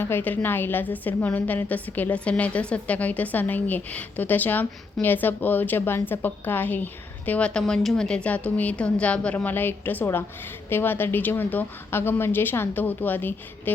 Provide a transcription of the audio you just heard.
काहीतरी नाईलाज असेल म्हणून त्याने तसं केलं असेल, नाही तर सत्या काही तसा नाही आहे, तो त्याच्या याचा जबानचा पक्का आहे. तेव्हा आता मंजू म्हणते, जा तुम्ही इथून जा बरं, मला एकटं सोडा. तेव्हा आता डीजे म्हणतो, अगं म्हणजे शांत हो तू आधी.